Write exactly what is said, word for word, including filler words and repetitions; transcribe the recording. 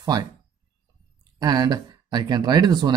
five, and I can write this one.